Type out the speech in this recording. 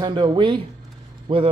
Nintendo Wii with